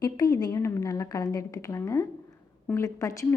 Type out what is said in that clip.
இப்போ இதையும் நம்ம நல்லா கலந்து எடுத்துக்கலாங்க. உங்களுக்கு பச்சை